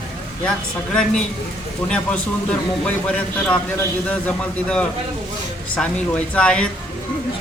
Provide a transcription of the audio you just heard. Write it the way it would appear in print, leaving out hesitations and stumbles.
या सगळ्यांनी पुण्यापासून तर मुंबईपर्यंत आपल्याला जिथं जमल तिथं सामील व्हायचं आहे.